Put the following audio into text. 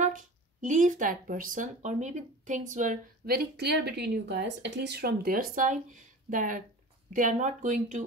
Not leave that person, or maybe things were very clear between you guys, at least from their side, that they are not going to